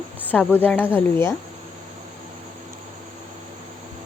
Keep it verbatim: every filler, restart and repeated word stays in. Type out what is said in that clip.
साबुदाणा घालूया.